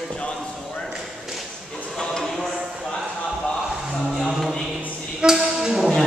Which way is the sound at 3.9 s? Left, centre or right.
Centre.